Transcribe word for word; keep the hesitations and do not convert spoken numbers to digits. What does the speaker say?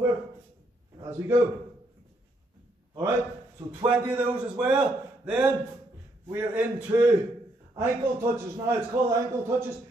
As we go. All right, so twenty of those as well. Then we are into ankle touches. Now it's called ankle touches.